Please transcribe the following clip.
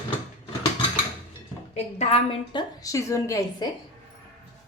एक 10 मिनटं शिजवून घ्यायचे.